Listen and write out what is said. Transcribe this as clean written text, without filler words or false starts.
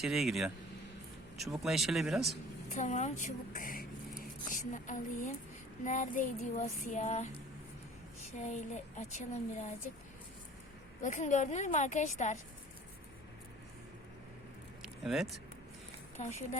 İçeriye giriyor. Çubukla eşele biraz. Tamam, çubuk. Şunu alayım. Neredeydi yuvası ya? Şöyle açalım birazcık. Bakın, gördünüz mü arkadaşlar? Evet. Tam şurada.